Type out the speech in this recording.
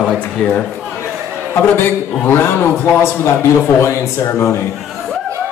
I like to hear. How about a big round of applause for that beautiful wedding ceremony?